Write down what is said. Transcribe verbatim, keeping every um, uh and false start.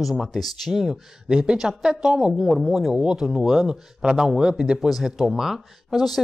Usa um testinho, de repente até toma algum hormônio ou outro no ano para dar um up e depois retomar, mas você